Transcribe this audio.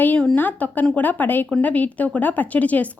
ఉన్న తొక్కను కూడా పడేయకుండా వీటితో కూడా పచ్చడి చేసుకో.